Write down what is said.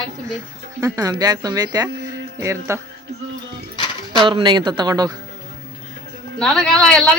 Bag ತುಂಬೈತೆ, ಇರ್ತಾವ. ತವ್ರ ಮನೆಗಿಂತ ತಗೊಂಡೋಗಿ. ನನಗಲ್ಲ, ಎಲ್ಲ.